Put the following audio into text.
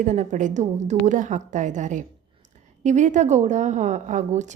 ಪಡೆದು ದೂರ ಆಗ್ತಾ ಇದ್ದಾರೆ. ನಿವೇದಿತಾ ಗೌಡ ಹಾಗೂ.